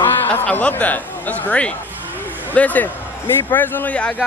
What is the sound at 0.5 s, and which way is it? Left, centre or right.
Speech, centre.